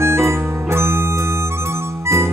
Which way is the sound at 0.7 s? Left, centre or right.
Right.